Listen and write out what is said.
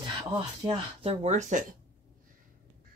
Oh yeah, they're worth it.